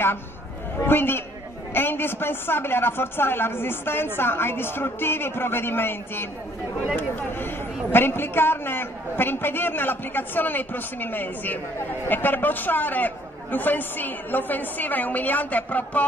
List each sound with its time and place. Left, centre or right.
0.7 s a man's voice: left